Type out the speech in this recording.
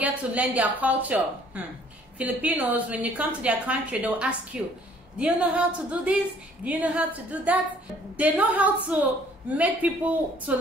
Get to learn their culture. Filipinos, when you come to their country, they'll ask you, do you know how to do this? Do you know how to do that? They know how to make people to